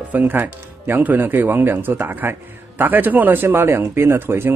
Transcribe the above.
分开，两腿呢可以往两侧打开。打开之后呢，先把两边的腿先。